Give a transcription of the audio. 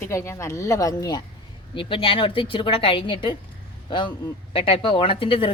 കഴിഞ്ഞാൽ നല്ല ഭംഗിയാണ്. ഇനിയിപ്പം ഞാൻ ഓർത്ത് ഇച്ചിരി കൂടെ കഴിഞ്ഞിട്ട് പെട്ടാ ഇപ്പോൾ ഓണത്തിന്റെ.